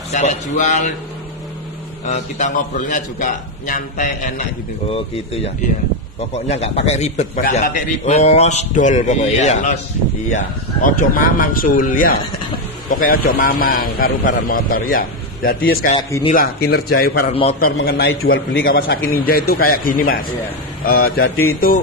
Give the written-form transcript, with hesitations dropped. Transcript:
Cara jual, kita ngobrolnya juga nyantai, enak gitu. Oh gitu ya. Iya. Pokoknya nggak pakai ribet, Mas ya. Nggak pakai ribet. Los dol pokoknya. Iya, los. Iya. Ojo mamang sul ya. Pokoknya ojo mamang karo Farhan Motor ya. Jadi kayak gini lah kinerja Farhan Motor mengenai jual beli Kawasaki Ninja itu kayak gini, Mas. Iya. Jadi itu.